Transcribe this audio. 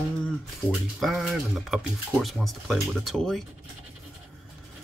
45, and the puppy, of course, wants to play with a toy.